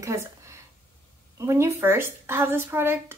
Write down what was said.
Because when you first have this product,